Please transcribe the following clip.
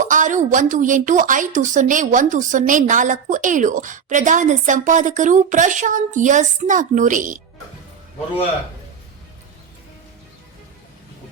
618501047. ಪ್ರಧಾನ ಸಂಪಾದಕರು ಪ್ರಶಾಂತ್ ಎಸ್ ನಾಗ್ನೂರಿ. ಬರುವ.